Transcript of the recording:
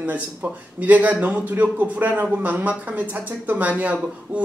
싶어 미래가 너무 두렵고 불안하고 막막하며 자책도 많이 하고.